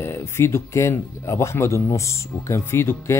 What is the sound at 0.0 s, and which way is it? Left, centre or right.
Speech, left.